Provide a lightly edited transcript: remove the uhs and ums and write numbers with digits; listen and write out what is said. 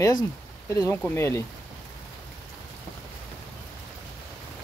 Mesmo? Eles vão comer ali.